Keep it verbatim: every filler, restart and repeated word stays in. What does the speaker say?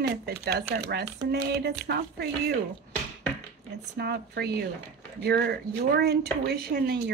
If it doesn't resonate, it's not for you. It's not for you. Your, your intuition and your